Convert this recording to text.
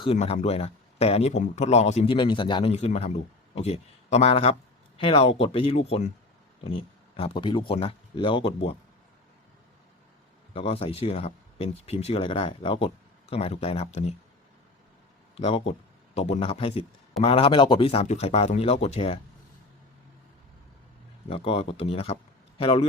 คลื่นมาทำด้วยนะ แต่อันนี้ผมทดลองเอาซิมที่ไม่มีสัญญาณไม่มีคลื่นมาทำดู โอเค ต่อมานะครับ ให้เรากดไปที่รูปคนตัวนี้นะครับ กดที่รูปคนนะ แล้วก็กดบวก แล้วก็ใส่ชื่อนะครับ เป็นพิมพ์ชื่ออะไรก็ได้ แล้วก็กดเครื่องหมายถูกใจนะครับตัวนี้ แล้วก็กดตัวบนนะครับ ให้สิทธิ์ต่อมานะครับให้เรากดไปที่3จุดไข่ปลาตรงนี้แล้วกดแชร์ แล้วก็กดตัวนี้นะครับ ให้เราเลือก